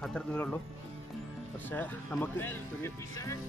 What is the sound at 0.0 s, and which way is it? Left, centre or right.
Speech, centre.